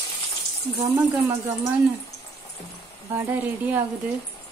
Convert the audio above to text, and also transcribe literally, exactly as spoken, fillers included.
கம கம கமன்னு வடை ரெடி ஆகுது.